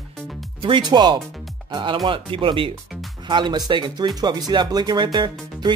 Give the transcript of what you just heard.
312. I don't want people to be highly mistaken. 312. You see that blinking right there?